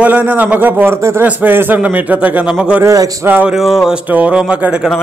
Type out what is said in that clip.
അതുപോലെ തന്നെ നമുക്ക് പുറത്ത് ഇത്രയും സ്പേസ് ഉണ്ട് മുറ്റത്തൊക്കെ. നമുക്കൊരു എക്സ്ട്രാ ഒരു സ്റ്റോർ റൂമൊക്കെ എടുക്കണം.